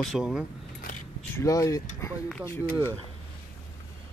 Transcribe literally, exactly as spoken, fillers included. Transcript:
Hein. Celui-là est pas autant de.